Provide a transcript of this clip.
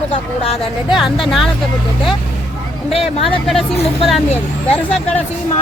கூடாதுன்னுட்டு அந்த நாளுக்கு விட்டுட்டு இன்றைய மாத கடைசி 30ஆம் தேதி, வருஷ கடைசி.